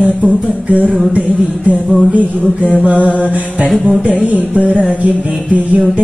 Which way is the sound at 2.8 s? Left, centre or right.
Right.